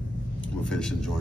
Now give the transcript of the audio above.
I'm gonna finish enjoying.